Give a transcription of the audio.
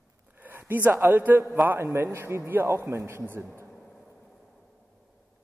Dieser Alte war ein Mensch, wie wir auch Menschen sind.